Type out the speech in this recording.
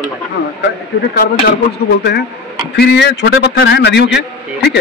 हाँ, activated carbon charcoal इसको बोलते हैं। फिर ये छोटे पत्थर हैं नदियों के, ठीक है।